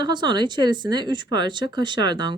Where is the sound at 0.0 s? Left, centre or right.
Centre.